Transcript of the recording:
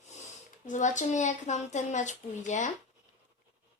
Zobaczymy, jak nam ten mecz pójdzie.